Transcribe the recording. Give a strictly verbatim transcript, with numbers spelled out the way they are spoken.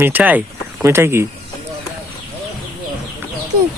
মিঠাই? মিঠাই কি?